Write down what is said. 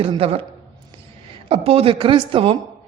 இருந்தவர். அப்போது கிறிஸ்தவம்